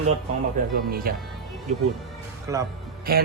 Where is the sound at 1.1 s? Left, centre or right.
Right.